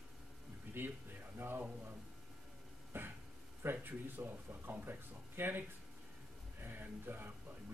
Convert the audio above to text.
We believe they are now factories of complex organics, and we